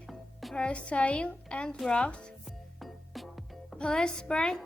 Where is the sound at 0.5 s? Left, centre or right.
Left.